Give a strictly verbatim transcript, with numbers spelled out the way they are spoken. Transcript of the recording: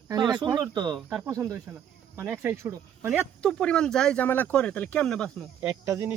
হ্যাঁ, সুন্দর তো। তার পছন্দ হয়েছে না, মানে এক সাইড ছোট, মানে এত পরিমাণ যায় ঝামেলা করে, তাহলে কেমনে বাঁচবো? একটা জিনিস।